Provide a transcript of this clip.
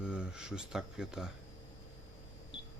Щось так это.